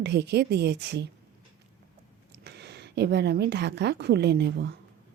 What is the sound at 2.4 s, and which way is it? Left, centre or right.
Speech, right.